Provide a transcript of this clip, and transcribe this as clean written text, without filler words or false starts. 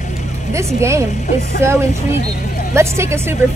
This game is so intriguing. Let's take a super